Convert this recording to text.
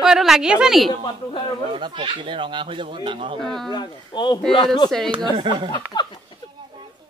এইটো লাগি আছে নেকি? পকিলে ৰঙা হৈ যাব, ডাঙৰ হ'ব। এইটো চেৰি গছ।